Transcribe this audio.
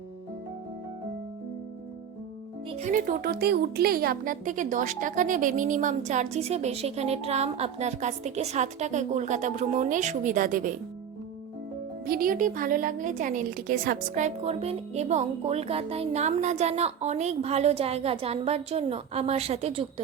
এখানে টোটোতে উঠলেই আপনার থেকে 10 টাকা নেবে মিনিমাম চার্জ হিসেবে, সেখানে ট্রাম আপনার কাছ থেকে 7 টাকায় কলকাতা ভ্রমণের সুবিধা দেবে। ভিডিওটি ভালো লাগলে চ্যানেলটিকে সাবস্ক্রাইব করবেন এবং কলকাতায় নাম না জানা অনেক ভালো জায়গা জানবার জন্য আমার সাথে যুক্ত।